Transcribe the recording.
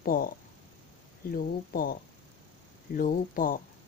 Po, lupo, lupo.